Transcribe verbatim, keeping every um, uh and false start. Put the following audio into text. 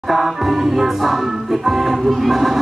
ការពារសន្តិភាព។